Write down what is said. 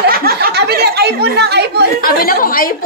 Abi niya iPhone na iPhone. Abi na kong iPhone.